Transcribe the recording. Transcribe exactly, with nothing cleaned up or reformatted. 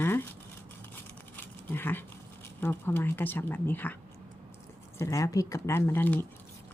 นะคะ รวบเข้ามาให้กระชับแบบนี้ค่ะ เสร็จแล้วพลิกกลับด้านมาด้านนี้